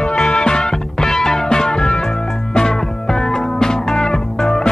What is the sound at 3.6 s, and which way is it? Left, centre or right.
Music, centre.